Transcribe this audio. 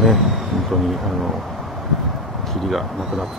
ね、本当に霧がなくなって。